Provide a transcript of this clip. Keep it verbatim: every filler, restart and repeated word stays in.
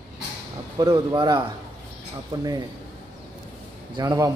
આ પર્વ દ્વારા આપણને જાણવા.